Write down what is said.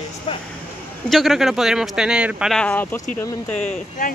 Yo creo que lo podremos tener para posiblemente.